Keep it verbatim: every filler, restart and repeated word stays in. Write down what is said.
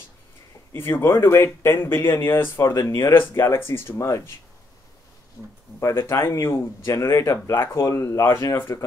If you're going to wait ten billion years for the nearest galaxies to merge, by the time you generate a black hole large enough to